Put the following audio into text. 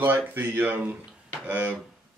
Like the